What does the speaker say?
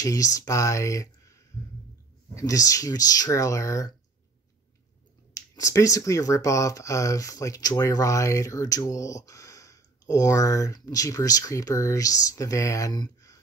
Chased by this huge trailer. It's basically a ripoff of like Joyride or Duel or Jeepers Creepers, The Van.